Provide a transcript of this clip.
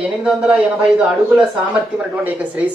885 అడుగుల సామర్థ్యం ఉన్నటువంటి యొక్క శ్రీ